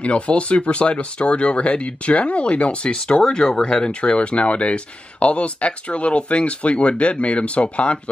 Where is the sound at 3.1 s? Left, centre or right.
Left.